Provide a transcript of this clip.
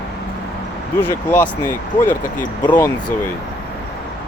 Дуже класний колір, такий бронзовий.